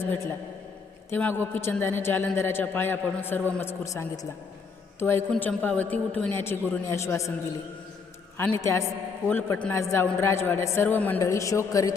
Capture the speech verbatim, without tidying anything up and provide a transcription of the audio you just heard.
भेटला. तेव्हा गोपीचंदाने जालंधराच्या पाया पडून सर्व मजकूर सांगितला. तो ऐकून चंपावती उठविण्याचे गुरूने आश्वासन दिले आणि त्यास कोलपटणास जाऊन राजवाड्यात सर्व मंडळी शोक करीत.